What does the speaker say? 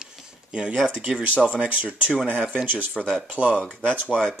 You know, you have to give yourself an extra 2.5 inches for that plug. That's why I